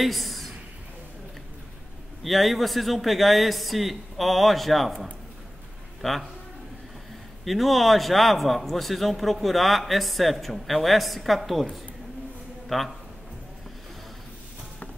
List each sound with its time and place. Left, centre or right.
0.0 s a woman's voice: centre
2.2 s a man's voice: centre
7.4 s a man's voice: centre
12.6 s a man's voice: centre